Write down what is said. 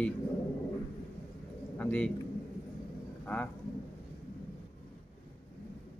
Làm gì? Hả?